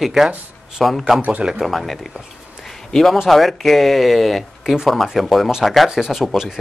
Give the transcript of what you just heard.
Son campos electromagnéticos. Y vamos a ver qué información podemos sacar si esa suposición.